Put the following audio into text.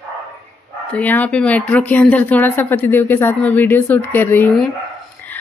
तो यहाँ पे मेट्रो के अंदर थोड़ा सा पतिदेव के साथ मैं वीडियो शूट कर रही हूँ।